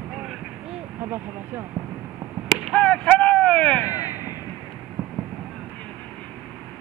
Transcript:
봐봐, 봐봐, 시원아.